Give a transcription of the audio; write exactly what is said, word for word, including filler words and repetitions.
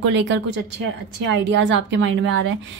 को लेकर कुछ अच्छे अच्छे आइडियाज़ आपके माइंड में आ रहे हैं।